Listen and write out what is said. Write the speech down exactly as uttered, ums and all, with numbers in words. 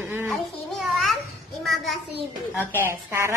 Habis ini lem lima belas ribu. Oke, sekarang.